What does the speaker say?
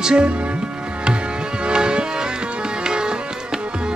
છે.